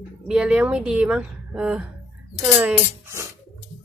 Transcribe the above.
เบียร์เลี้ยงไม่ดีมั้ง ก็เลย